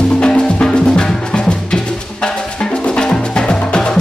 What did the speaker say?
(no speech)